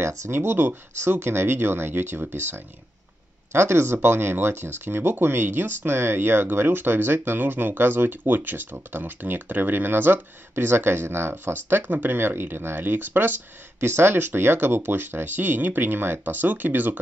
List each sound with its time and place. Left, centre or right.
0.0 s speech: right
0.3 s speech: right